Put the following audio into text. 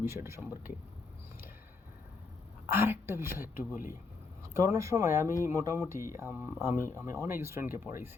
বিষয়টা সম্পর্কে। আর একটা বিষয় একটু বলি, করোনার সময় আমি মোটামুটি আমি অনেক স্টুডেন্টকে পড়াইছি।